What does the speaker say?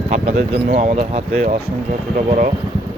আপনাদের জন্য আমাদের হাতে অসংখ্য ছোট বড়।